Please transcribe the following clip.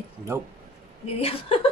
Nope.